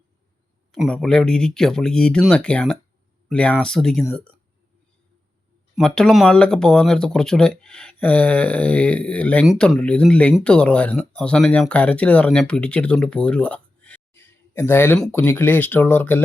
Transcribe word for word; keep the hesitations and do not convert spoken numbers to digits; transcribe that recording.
ഉണ്ടോ, പുള്ളി അവിടെ ഇരിക്കുക. പുള്ളി ഇരുന്നൊക്കെയാണ് പുള്ളി ആസ്വദിക്കുന്നത്. മറ്റുള്ള മാളിലൊക്കെ പോകാൻ നേരത്ത് കുറച്ചുകൂടെ ലെങ്ത് ഉണ്ടല്ലോ, ഇതിന് ലെങ്ത്ത് കുറവായിരുന്നു. അവസാനം ഞാൻ കരച്ചിൽ കാരണം ഞാൻ പിടിച്ചെടുത്തുകൊണ്ട് പോരുക. എന്തായാലും കുഞ്ഞിക്കിളിയെ ഇഷ്ടമുള്ളവർക്കെല്ലാം.